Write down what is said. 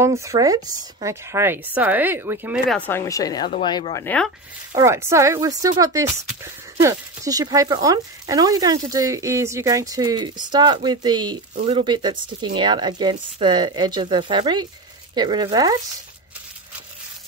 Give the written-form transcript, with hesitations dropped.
Long threads. Okay, so we can move our sewing machine out of the way right now. All right, so we've still got this tissue paper on, and all you're going to do is you're going to start with the little bit that's sticking out against the edge of the fabric. Get rid of that.